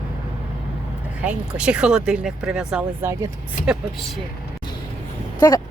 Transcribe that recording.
Тихенько, ще й холодильник прив'язали ззаді. Це взагалі. Це.